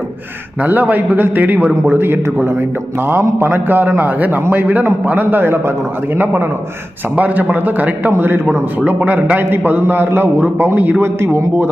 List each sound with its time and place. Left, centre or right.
0.6 s a man's voice: right
11.0 s speech: right